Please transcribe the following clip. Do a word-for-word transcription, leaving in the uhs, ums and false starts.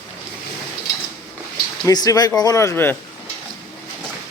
মিস্ত্রি ভাই কখন আসবে?